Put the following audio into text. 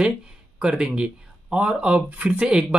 कर देंगे। और अब फिर से एक बार।